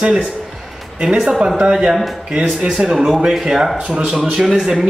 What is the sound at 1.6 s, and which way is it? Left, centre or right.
A man's voice, centre.